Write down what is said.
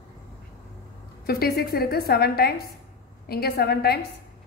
56 இருக்குது 7 டைம்ஸ், இங்கே 7 டைம்ஸ்.